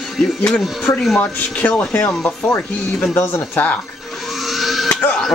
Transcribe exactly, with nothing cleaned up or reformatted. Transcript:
You, you can pretty much kill him before he even does an attack.